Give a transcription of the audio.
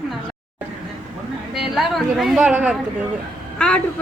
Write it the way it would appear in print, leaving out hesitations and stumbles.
நல்லா எல்லாரும். இது ரொம்ப அழகாக இருக்குது இது. ஆர்டர்.